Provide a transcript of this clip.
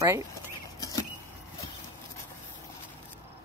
Right?